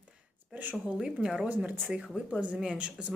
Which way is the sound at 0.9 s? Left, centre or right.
Centre.